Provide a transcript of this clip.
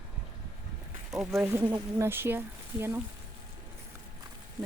Overhinog na siya. Yan oh.